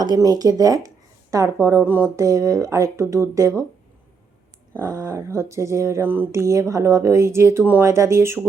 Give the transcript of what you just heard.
আগে মেখে দেখ, তারপর ওর মধ্যে আরেকটু দুধ দেবো। আর হচ্ছে যে এরম দিয়ে ভালোভাবে ওই যেহেতু ময়দা দিয়ে শুকনো।